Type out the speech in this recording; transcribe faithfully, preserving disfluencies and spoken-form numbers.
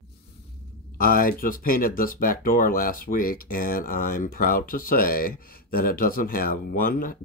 I just painted this back door last week, and I'm proud to say that it doesn't have one